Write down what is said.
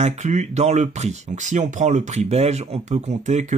inclus dans le prix. Donc si on prend le prix belge, on peut compter